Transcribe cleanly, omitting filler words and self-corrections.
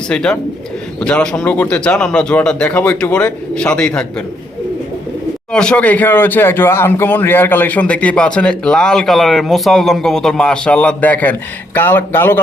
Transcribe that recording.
এটা। তো যারা সংগ্রহ করতে চান, আমরা জোড়াটা দেখাবো একটু পরে, সাথেই থাকবেন। দর্শক, এখানে রয়েছে এক জোড়া uncommon rare collection, দেখতেই পাচ্ছেন লাল কালারের মোসালদম কবুতর, মাশাআল্লাহ। দেখেন কালো।